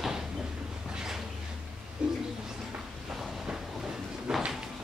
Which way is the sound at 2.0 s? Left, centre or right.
Centre.